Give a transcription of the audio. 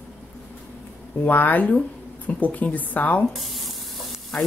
O alho, um pouquinho de sal. Aí